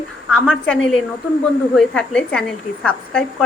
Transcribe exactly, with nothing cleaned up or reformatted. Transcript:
আমার চ্যানেলে নতুন বন্ধু হয়ে থাকলে চ্যানেলটি সাবস্ক্রাইব।